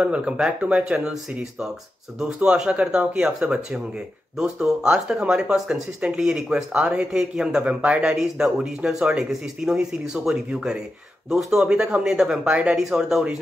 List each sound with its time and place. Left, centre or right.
0.0 s speech: centre